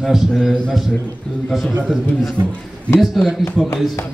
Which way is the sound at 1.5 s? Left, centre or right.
Centre.